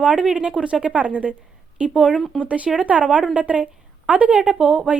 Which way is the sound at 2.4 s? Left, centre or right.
Right.